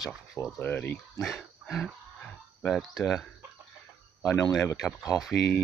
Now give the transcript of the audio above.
Off at 4:30. But I normally have a cup of coffee.